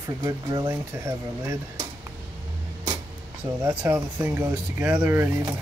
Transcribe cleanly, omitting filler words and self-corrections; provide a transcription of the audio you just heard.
For good grilling to have a lid. So that's how the thing goes together. It even